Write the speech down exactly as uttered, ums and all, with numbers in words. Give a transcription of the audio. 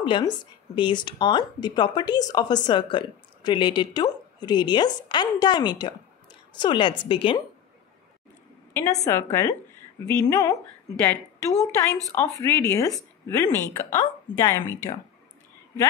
Problems based on the properties of a circle related to radius and diameter. So let's begin. In a circle, we know that two times of radius will make a diameter, right?